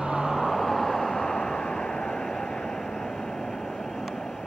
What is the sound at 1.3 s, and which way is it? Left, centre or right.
Vehicle, left.